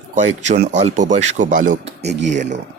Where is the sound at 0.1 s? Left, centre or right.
Right.